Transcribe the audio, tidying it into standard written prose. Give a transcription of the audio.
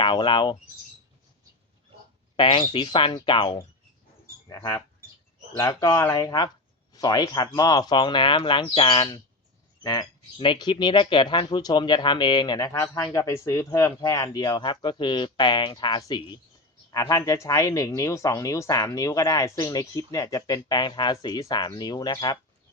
ก่าเรา แปรงสีฟันเก่า นะครับ แล้วก็อะไรครับ ฝอยขัดหม้อฟองน้ำล้างจาน นะในคลิปนี้ถ้าเกิดท่านผู้ชมจะทำเองเนี่ยนะครับ ท่านก็ไปซื้อเพิ่มแค่อันเดียวครับ ก็คือแปรงทาสี ท่านจะใช้ 1 นิ้ว 2 นิ้ว 3 นิ้วก็ได้ ซึ่งในคลิปเนี่ยจะเป็นแปรงทาสี 3 นิ้วนะครับ